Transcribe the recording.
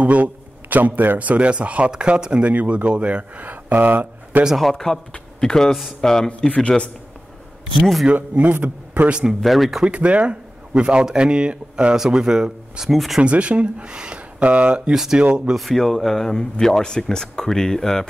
Will jump there. So there's a hard cut, and then you will go there. There's a hard cut because if you just move the person very quick there without any, so with a smooth transition, you still will feel VR sickness pretty